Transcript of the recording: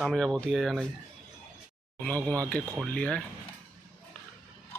कामयाब होती है या नहीं। घुमा घुमा के खोल लिया है।